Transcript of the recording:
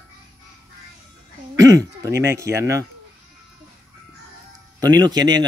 ตัวนี้แม่เขียนเนาะ ตัวนี้ลูกเขียนเองเหรอ?